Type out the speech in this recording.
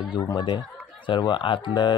झूमध्ये सर्व आतलं.